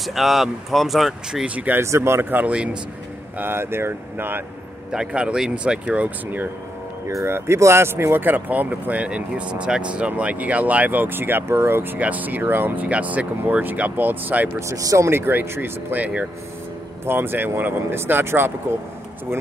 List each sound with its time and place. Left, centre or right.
0.0 s speech: centre
1.4 s speech: centre
1.8 s speech: right; by 2.8 s centre
3.3 s speech: right
4.9 s speech: centre
7.1 s speech: right
14.7 s speech: right; by 16.3 s centre
17.0 s speech: right